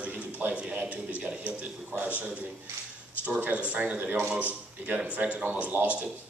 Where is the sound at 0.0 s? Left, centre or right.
Right.